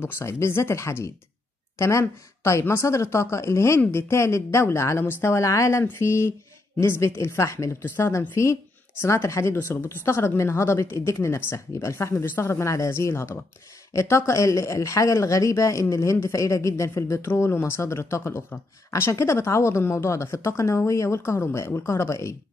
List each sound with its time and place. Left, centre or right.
0.0 s speech: left